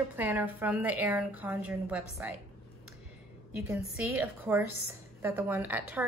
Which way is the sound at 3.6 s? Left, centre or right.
Centre.